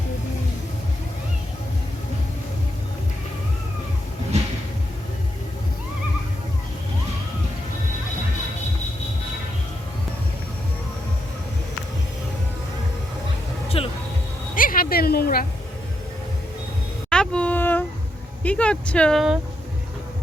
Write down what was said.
চলো, এই হাত দেন নোংরা। আবু কি করছো?